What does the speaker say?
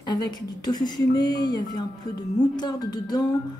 Avec du tofu fumé, il y avait un peu de moutarde dedans.